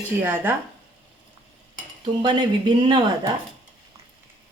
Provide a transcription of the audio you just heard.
ರುಚಿಯಾದ, ತುಂಬಾ ವಿಭಿನ್ನವಾದ.